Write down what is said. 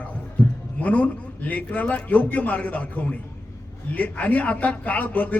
आहोत. म्हणून लेकराला योग्य मार्ग दाखवणे आणि आता काळ बदल.